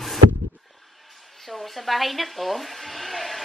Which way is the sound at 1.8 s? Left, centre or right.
Centre.